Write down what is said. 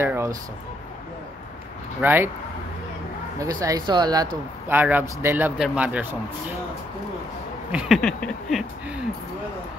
Also. Right? Because I saw a lot of Arabs, they love their mother so much. Yeah, too much.